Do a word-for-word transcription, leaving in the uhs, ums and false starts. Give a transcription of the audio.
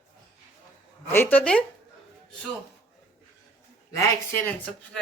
એ તો દે. શું? Like, share and subscribe.